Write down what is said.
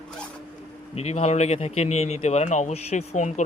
যদি ভালো লেগে থাকে নিয়ে নিতে পারেন, অবশ্যই ফোন।